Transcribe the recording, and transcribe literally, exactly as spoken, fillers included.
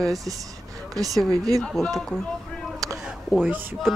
Здесь красивый вид был такой. Ой,